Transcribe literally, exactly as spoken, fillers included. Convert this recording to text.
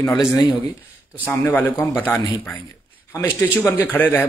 Knowledge नहीं होगी तो सामने वाले को हम बता नहीं पाएंगे। हम स्टेचू बन के खड़े रहे।